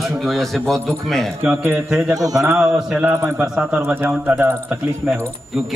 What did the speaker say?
की वजह से बहुत दुख में है। क्योंकि थे जेको घणा सैलाब ऐं बरसात और वजह ॾाढा तकलीफ में हो। क्योंकि।